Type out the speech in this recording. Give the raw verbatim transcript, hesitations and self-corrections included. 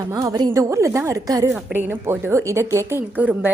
அவர் இந்த ஊர்ல தான் இருக்காரு அப்படின்னு போது இதை கேட்க எனக்கு ரொம்ப.